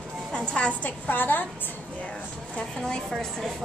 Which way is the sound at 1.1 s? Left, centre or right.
Left.